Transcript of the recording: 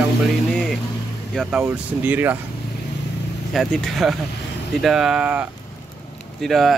Yang beli ini ya tahu sendirilah. Saya tidak.